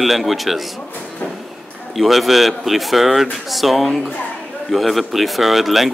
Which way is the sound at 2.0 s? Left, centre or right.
Centre.